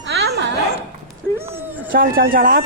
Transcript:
आमा। चल चल चल।